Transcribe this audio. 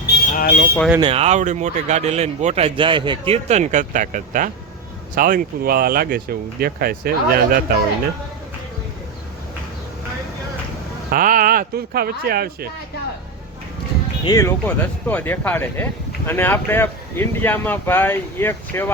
આ લોકો છે ને આવડી મોટી ગાડી લઈને બોટાદ જાય છે કીર્તન કરતા કરતા. સાળંગપુર વાળા લાગે છે એવું દેખાય છે જ્યાં જતા હોય ને. હા, તુરખા વચ્ચે આવશે. એ લોકો રસ્તો દેખાડે છે અને આપણે ઇન્ડિયામાં ભાઈ એક સેવા.